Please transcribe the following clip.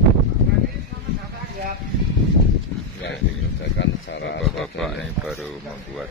Yang dikerjakan secara Bapak-bapak ini baru membuat.